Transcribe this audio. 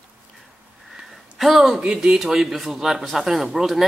Hello and good day to all you beautiful platypus out there in the world, and